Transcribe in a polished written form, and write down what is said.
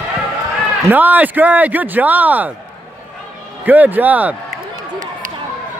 Nice, Gray. Good job. Good job.